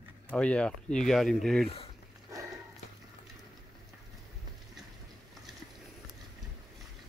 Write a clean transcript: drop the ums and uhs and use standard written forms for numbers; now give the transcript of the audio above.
Oh yeah, you got him, dude.